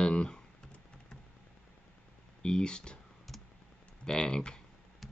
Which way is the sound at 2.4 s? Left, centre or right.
Centre.